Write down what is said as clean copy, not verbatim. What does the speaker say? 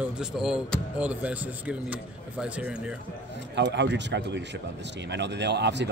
Just all the vets just giving me advice here and there. How would you describe the leadership of this team? I know that they'll obviously.